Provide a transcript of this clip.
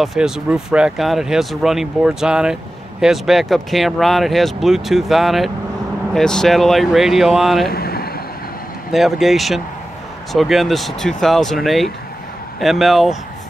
Has a roof rack on it, has the running boards on it, has backup camera on it, has Bluetooth on it, has satellite radio on it, navigation. So again, this is a 2008 ML.